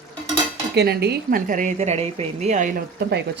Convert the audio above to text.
ఓకేనండి, మన కర్రీ అయితే రెడీ అయిపోయింది. ఆయిల్ మొత్తం పైకి.